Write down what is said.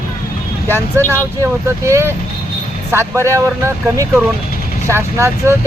त्यांचं नाव जे होतं ते सातबाऱ्यावरनं कमी करून शासनाचं.